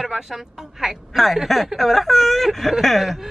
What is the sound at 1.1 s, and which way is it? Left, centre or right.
A man's voice, centre.